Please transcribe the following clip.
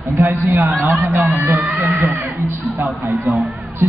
很开心啊，然后看到很多人跟着我们一起到台中。其